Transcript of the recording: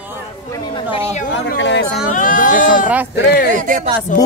No, porque la deshonraste. ¿Qué pasó?